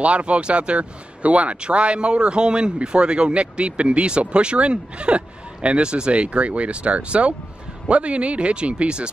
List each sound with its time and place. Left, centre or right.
0.0 s speech: right